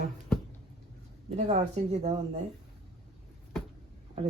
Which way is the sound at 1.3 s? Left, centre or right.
Right.